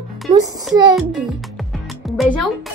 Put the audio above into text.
Nos segue. Um beijão.